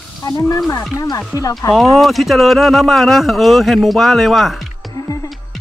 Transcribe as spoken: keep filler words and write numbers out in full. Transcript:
อันนั้นหน้าหมากหน้าหมากที่เราผ่าน อ๋อที่เจริญนะน้ำมากนะเออเห็นหมู่บ้านเลยว่ะ